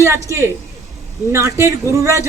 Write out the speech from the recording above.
আজকে নাটের গুরুরা।